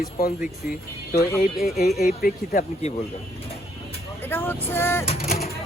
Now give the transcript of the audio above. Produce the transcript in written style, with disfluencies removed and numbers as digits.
Response দেখছি, তো এই এই এই প্রেক্ষিতে আপনি কি বলবেন? এটা হচ্ছে।